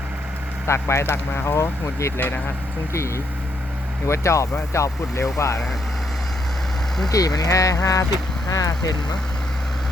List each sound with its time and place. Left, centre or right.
0.7 s speech: left
4.0 s speech: left
7.1 s speech: left
8.4 s speech: left